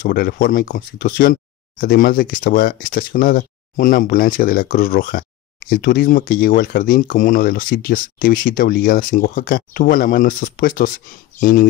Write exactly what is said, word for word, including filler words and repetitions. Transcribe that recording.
Sobre Reforma y Constitución, además de que estaba estacionada una ambulancia de la Cruz Roja. El turismo que llegó al jardín como uno de los sitios de visita obligadas en Oaxaca tuvo a la mano estos puestos.